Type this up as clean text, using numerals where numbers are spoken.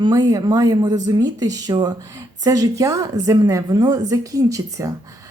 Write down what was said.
Ми маємо розуміти, що це життя земне, воно закінчиться.